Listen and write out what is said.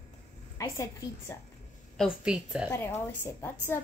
I said feets up. Oh, feets up. But I always say butts up.